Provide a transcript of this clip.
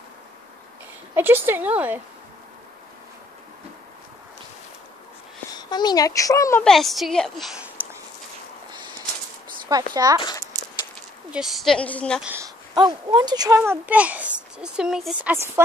I just don't know. I mean, I try my best to get... Scratch that. Just don't know. I want to try my best to make this as fun.